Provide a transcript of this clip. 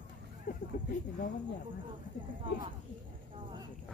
เห็นว่ามันแหยบ